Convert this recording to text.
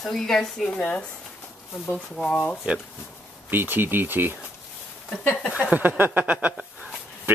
So you guys seen this on both walls. Yep. BTDT.